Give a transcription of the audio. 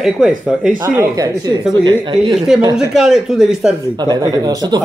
È questo, è il silenzio, Ah, ok, il silenzio, quindi il tema musicale tu devi star zitto. Vabbè, sotto.